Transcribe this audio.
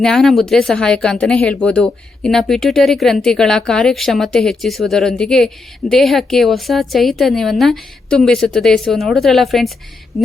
ಜ್ಞಾನ ಮುದ್ರೆ ಸಹಾಯಕ ಅಂತಲೇ ಹೇಳ್ಬೋದು. ಇನ್ನು ಪಿಟ್ಯುಟರಿ ಗ್ರಂಥಿಗಳ ಕಾರ್ಯಕ್ಷಮತೆ ಹೆಚ್ಚಿಸುವುದರೊಂದಿಗೆ ದೇಹಕ್ಕೆ ಹೊಸ ಚೈತನ್ಯವನ್ನು ತುಂಬಿಸುತ್ತದೆ. ಸೊ ನೋಡಿದ್ರಲ್ಲ ಫ್ರೆಂಡ್ಸ್.